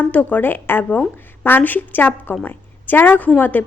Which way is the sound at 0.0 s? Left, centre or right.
Left.